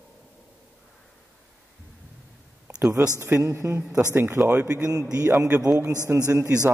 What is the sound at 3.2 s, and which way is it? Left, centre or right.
Speech, right.